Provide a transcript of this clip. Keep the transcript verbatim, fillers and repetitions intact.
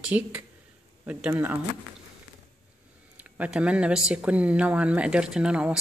تيك قدامنا اهو. وأتمنى بس يكون نوعا ما قدرت ان أنا أوصل.